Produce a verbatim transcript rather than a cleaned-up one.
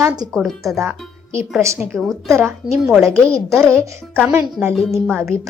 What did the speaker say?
ಶಾಂತಿ ಕೊಡುತ್ತದಾ? ಈ ಪ್ರಶ್ನೆಗೆ ಉತ್ತರ ನಿಮ್ಮೊಳಗೆ ಇದ್ದರೆ ಕಮೆಂಟ್ನಲ್ಲಿ ನಿಮ್ಮ ಅಭಿಪ್ರಾಯ.